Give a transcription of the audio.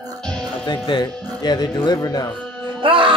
I think they deliver now.